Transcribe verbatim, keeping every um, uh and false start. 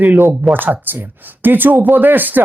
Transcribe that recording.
লোক বসাচ্ছে, কিছু উপদেষ্টা।